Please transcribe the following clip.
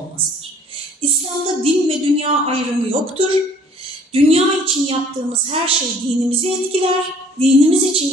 Olmasıdır. İslam'da din ve dünya ayrımı yoktur. Dünya için yaptığımız her şey dinimizi etkiler. Dinimiz için